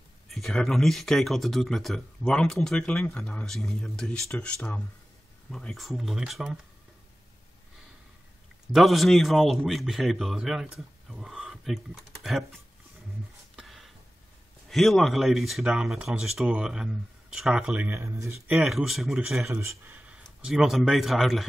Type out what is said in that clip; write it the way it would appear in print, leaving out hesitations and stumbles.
Ik heb nog niet gekeken wat het doet met de warmteontwikkeling. En aangezien hier drie stukken staan, maar ik voel er niks van. Dat is in ieder geval hoe ik begreep dat het werkte. Ik heb heel lang geleden iets gedaan met transistoren en schakelingen. En het is erg roestig, moet ik zeggen. Dus als iemand een betere uitleg